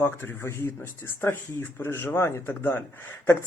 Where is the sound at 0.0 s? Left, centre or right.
Left.